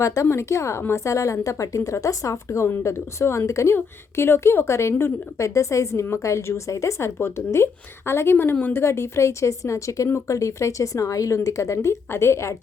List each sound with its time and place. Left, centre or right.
0.0 s a woman's voice: left